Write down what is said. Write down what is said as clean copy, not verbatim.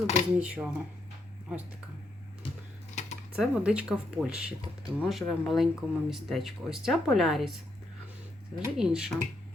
Без нічого. Ось така. Це водичка в Польщі, тобто ми живемо в маленькому містечку. Ось ця Поляріс, це вже інша.